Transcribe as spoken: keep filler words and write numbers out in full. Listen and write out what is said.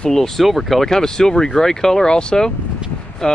Little silver color, kind of a silvery gray color also.